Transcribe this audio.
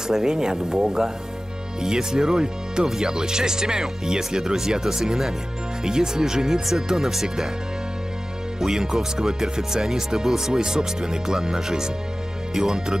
Благословение от Бога. Если роль, то в яблочко. Честь имею. Если друзья, то с именами. Если жениться, то навсегда. У Янковского перфекциониста был свой собственный план на жизнь. И он трудился.